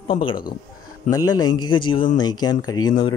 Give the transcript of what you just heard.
പമ്പ കിടക്കും. നല്ല ലൈംഗിക ജീവിതം നയിക്കാൻ കഴിയുന്നവരുടെ.